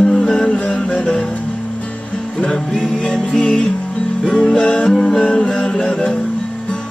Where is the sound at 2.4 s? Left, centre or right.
Left.